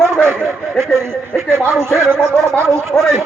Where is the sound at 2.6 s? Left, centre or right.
Right.